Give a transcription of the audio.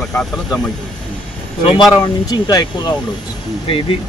ఖాతాలో జమ అవుతుంది. సోమవారం నుంచి ఇంకా ఎక్కువగా ఉండవచ్చు. ఇది.